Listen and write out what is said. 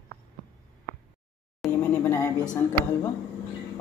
ये मैंने बनाया बेसन का हलवा।